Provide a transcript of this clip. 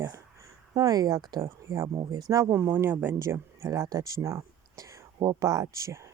No i jak to ja mówię, znowu Monia będzie latać na łopacie.